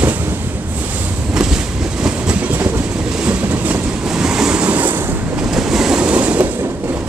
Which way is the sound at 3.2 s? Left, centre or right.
Centre.